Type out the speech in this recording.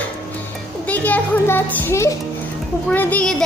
দিকে এখন যাচ্ছি, উপরের দিকে।